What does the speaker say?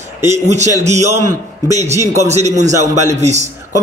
E Rutshelle Guillaume, Bedjine, kòm se de moun sa yo m pale plis. Kòm.